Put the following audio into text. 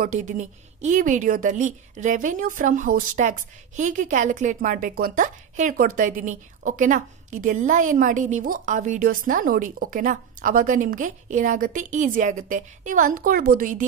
ಕೊಟ್ಟಿದ್ದೀನಿ. ಈ ವಿಡಿಯೋದಲ್ಲಿ revenue from house tax ಹೇಗೆ ಕ್ಯಾಲ್ಕುಲೇಟ್ ಮಾಡಬೇಕು ಅಂತ ಹೇಳ್ಕೊಡ್ತಾ ಇದ್ದೀನಿ, ಓಕೆನಾ? ಇದೆಲ್ಲ ಏನು ಮಾಡಿ ನೀವು ಆ ವಿಡಿಯೋಸ್ನ ನೋಡಿ, ಓಕೆನಾ? ಅವಾಗ ನಿಮಗೆ ಏನಾಗುತ್ತೆ, ಈಸಿ ಆಗುತ್ತೆ. ನೀವು ಅಂದ್ಕೊಳ್ಬೋದು.